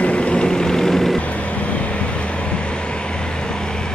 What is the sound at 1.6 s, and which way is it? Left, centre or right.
Vehicle, left.